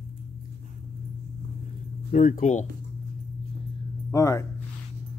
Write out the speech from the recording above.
Very cool. All right.